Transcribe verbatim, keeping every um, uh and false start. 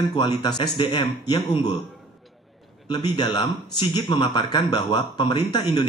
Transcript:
Kualitas S D M yang unggul. Lebih dalam, Sigit memaparkan bahwa pemerintah Indonesia